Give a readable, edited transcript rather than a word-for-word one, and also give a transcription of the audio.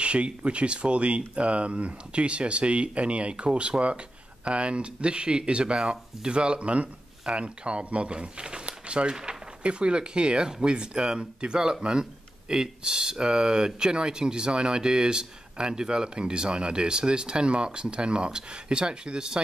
Sheet, which is for the GCSE NEA coursework, and this sheet is about development and card modelling. So if we look here with development, it's generating design ideas and developing design ideas. So there's 10 marks and 10 marks. It's actually the same.